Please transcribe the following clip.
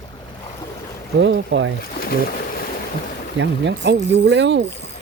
เออปล่อยหลุด ยังเอาอยู่แล้ว